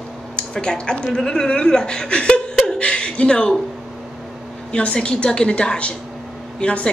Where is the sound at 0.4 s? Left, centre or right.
Centre.